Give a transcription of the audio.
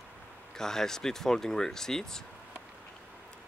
Car has split folding rear seats.